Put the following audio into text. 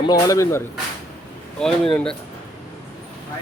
നമ്മൾ ഓലമീൻ എന്ന് പറയും. ഓലമീനുണ്ട്.